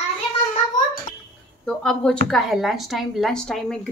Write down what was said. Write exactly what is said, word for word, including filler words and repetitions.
अरे मम्मा वो। तो अब हो चुका है lunch time. Lunch time में।